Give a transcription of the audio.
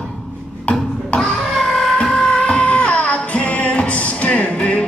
I can't stand it.